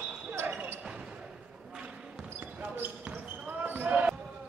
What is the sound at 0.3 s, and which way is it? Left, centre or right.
Basketball bounce, right.